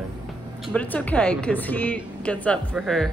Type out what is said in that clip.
But it's okay, because he gets up for her.